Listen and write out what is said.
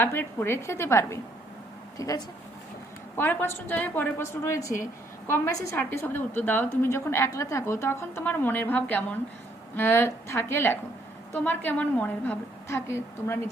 পেট ভরে খেতে পারবে। ঠিক আছে, পরের প্রশ্ন যাই। পরের প্রশ্ন রয়েছে, কম বেশি 60টি শব্দে উত্তর দাও। তুমি যখন একলা থাকো তখন তোমার মনের ভাব কেমন থাকে লেখো। তোমার কেমন মনের ভাব থাকে তোমরা নিজে।